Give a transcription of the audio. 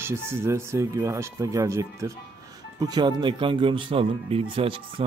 Kişi size sevgi ve aşkla gelecektir. Bu kağıdın ekran görüntüsünü alın, bilgisayar çıktısını.